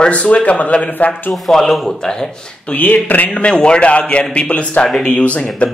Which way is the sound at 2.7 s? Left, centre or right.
Left.